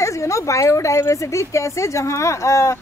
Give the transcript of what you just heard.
You know biodiversity कैसे जहाँ।